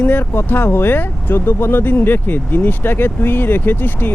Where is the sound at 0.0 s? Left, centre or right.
Left.